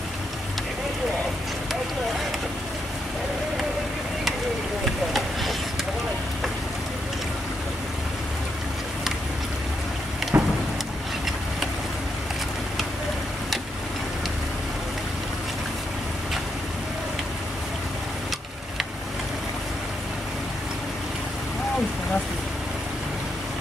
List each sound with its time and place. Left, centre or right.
4.8 s vehicle: centre
10.3 s vehicle: right